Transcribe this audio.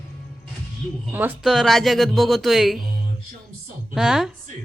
मस्त राजागत बघतोय. हा.